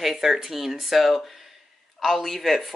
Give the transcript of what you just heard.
13, so I'll leave it